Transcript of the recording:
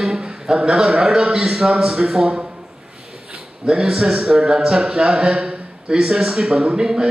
Have never heard of these terms before. Then he says, "Doctor साहब, क्या है?" तो he says कि ballooning में।